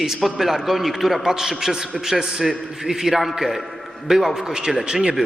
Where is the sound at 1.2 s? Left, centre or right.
Centre.